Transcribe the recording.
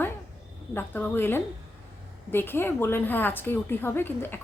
ডাক্তারবাবু এলেন, দেখে বললেন হ্যাঁ আজকেই ওটি হবে, কিন্তু।